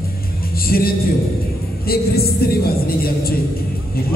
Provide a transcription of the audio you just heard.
शिरेत्यो एक क्रिस्त रिवाज न्ही आमचे. एक.